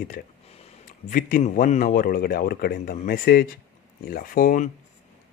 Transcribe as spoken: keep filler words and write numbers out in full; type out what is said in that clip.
Within one hour ಒಳಗಡೆ ಅವ್ರ ಕಡೆಯಿಂದ ಮೆಸೇಜ್ ಇಲ್ಲ ಫೋನ್.